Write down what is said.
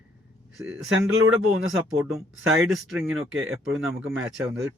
സെൻട്രലിലൂടെ പോകുന്ന സപ്പോർട്ടും സൈഡ് സ്ട്രിങ്ങിനൊക്കെ എപ്പോഴും നമുക്ക് മാച്ച് ആവുന്നത്.